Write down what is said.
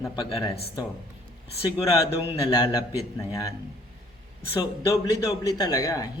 Na pag-aresto. Siguradong nalalapit na yan. So, doble-doble talaga.